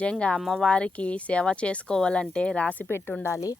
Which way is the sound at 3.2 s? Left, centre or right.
Left.